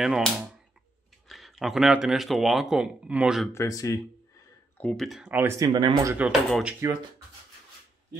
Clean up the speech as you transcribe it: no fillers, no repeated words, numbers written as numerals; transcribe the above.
Ono, ako nemate nešto ovako, možete si kupiti, ali s tim da ne možete od toga očekivati.